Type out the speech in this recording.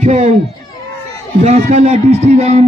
ཁྱོང་། ཟངས་དཀར་ལ་ཌིས་ཊྲིག་གམ།